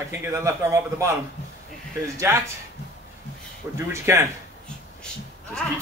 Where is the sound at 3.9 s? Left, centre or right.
Centre.